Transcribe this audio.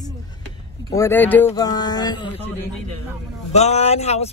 What they do, Vaughn? Vaughn, how was